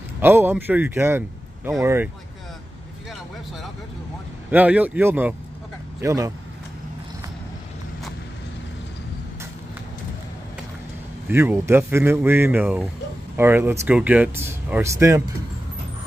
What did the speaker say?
Oh, I'm sure you can. Don't worry. Like, if you got a website, I'll go to it and watch it. No, you'll know. Okay. You'll know. You will definitely know. All right, let's go get our stamp.